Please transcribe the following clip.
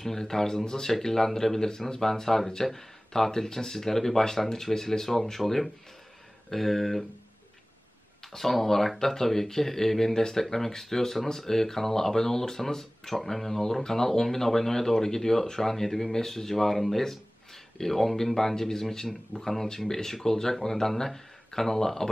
Tarzınızı şekillendirebilirsiniz. Ben sadece tatil için sizlere bir başlangıç vesilesi olmuş olayım. Son olarak da tabii ki beni desteklemek istiyorsanız kanala abone olursanız çok memnun olurum. Kanal 10.000 aboneye doğru gidiyor. Şu an 7500 civarındayız. 10.000 bence bizim için, bu kanal için bir eşik olacak. O nedenle kanala abone